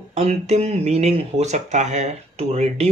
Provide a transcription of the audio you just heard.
अंतिम मीनिंग हो सकता है टू।